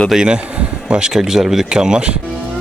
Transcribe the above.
Burada da yine başka güzel bir dükkan var.